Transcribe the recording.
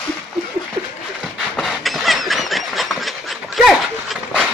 Kai.